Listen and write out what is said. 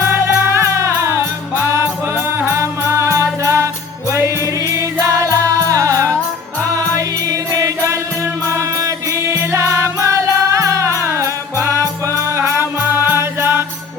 बाप हा माझा वैरी झाला, आईने जन्म दिला मला, बाप हा माझा.